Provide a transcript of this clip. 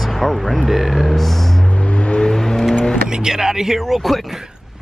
Horrendous. Let me get out of here real quick.